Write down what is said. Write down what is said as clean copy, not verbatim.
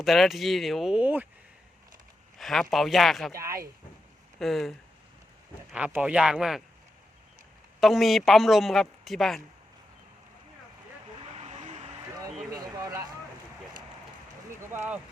แต่ละทีนี่โอ้ย หาเป่ายากครับ ใจ เออ หาเป่ายากมาก ต้องมีปั๊มลมครับที่บ้าน เออบ่มีก็บ่เอาละ บ่มีก็บ่เอา